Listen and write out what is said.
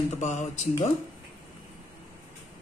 ఎంత బాగా వచ్చిందో.